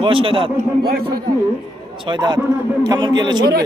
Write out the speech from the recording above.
বয়স কয় দাঁত? 6 দাঁত। কেমন কি হলে ছুটবে?